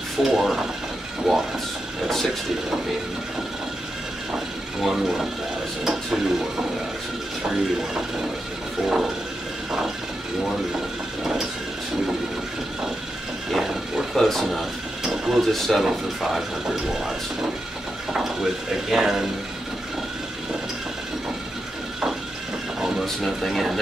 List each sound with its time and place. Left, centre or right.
0.2 s speech: centre
2.0 s speech: centre
4.8 s speech: centre
7.5 s speech: centre
13.5 s a sound: centre
14.1 s speech: centre
15.0 s a sound: centre
15.5 s speech: centre
15.8 s speech: centre
18.1 s speech: centre
23.2 s speech: centre